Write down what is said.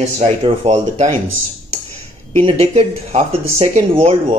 Writer of all the times. In a decade after the Second World War,